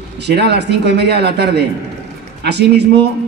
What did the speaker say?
Será a las 5:30 de la tarde. Asimismo,